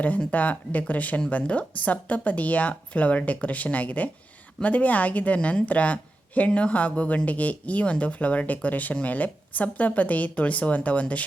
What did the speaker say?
ಅಂತ ಡೆಕೋರೇಷನ್ ಬಂದು ಸಪ್ತಪದಿಯ flower decoration ಆಗಿದೆ. ಮದುವೆ ಆಗಿದ ನಂತರ ಹೆಣ್ಣು ಹಾಗೂ ಗಂಡಿಗೆ ಈ ಒಂದು ಫ್ಲವರ್ ಡೆಕೋರೇಷನ್ ಮೇಲೆ ಸಪ್ತಪದಿ ತುಳಿಸುವಂಥ ಒಂದು.